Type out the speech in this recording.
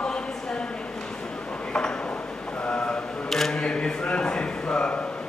Quality. Okay. Would there be a difference if